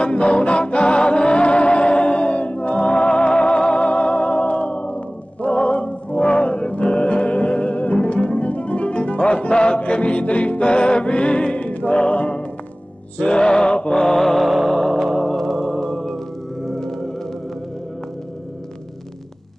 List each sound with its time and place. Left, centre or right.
0.0 s music: left
13.9 s mantra: centre
14.4 s music: centre